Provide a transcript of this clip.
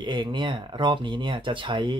เองเนี่ยรอบนี้เนี่ยจะใช้